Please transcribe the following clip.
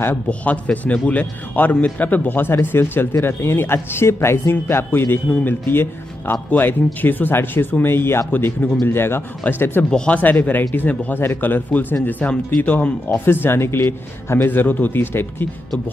है, बहुत फैशनेबल है और मिंत्रा पे बहुत सारे सेल्स चलते रहते हैं, यानी अच्छे प्राइसिंग पे आपको ये देखने को मिलती है। आपको I think 600 650 में ये आपको देखने को मिल जाएगा। और इस टाइप से बहुत सारे वेराइटीज़ हैं, बहुत सारे कलरफुल्स हैं। जैसे हम ऑफिस जाने के लिए हमें ज़रूरत होती है इस टाइप की, तो।